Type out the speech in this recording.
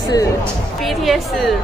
BTS。